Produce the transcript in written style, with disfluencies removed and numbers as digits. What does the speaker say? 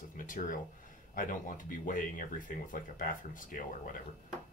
Of material. I don't want to be weighing everything with like a bathroom scale or whatever.